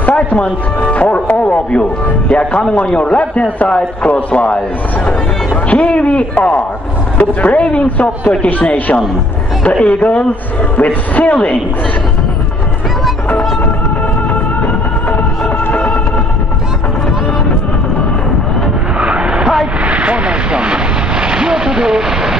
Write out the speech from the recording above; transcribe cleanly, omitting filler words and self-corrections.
Excitement for all of you. They are coming on your left hand side crosswise. Here we are, the brave wings of Turkish nation, the eagles with steel wings. Tight formation. Due to the